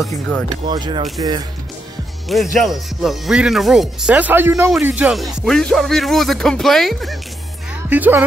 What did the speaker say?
Looking good. Squadron out there. Where's jealous? Look, reading the rules. That's how you know when you jealous. When you trying to read the rules and complain? He trying to.